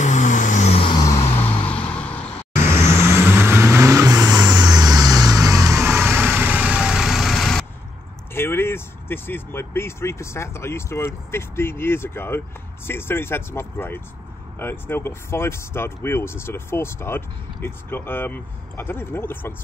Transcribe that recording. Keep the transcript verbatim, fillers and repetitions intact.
Here it is. This is my B three Passat that I used to own fifteen years ago. Since then it's had some upgrades. Uh, it's now got five stud wheels instead of four stud. It's got, um, I don't even know what the front